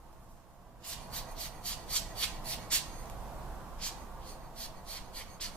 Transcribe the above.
(no speech)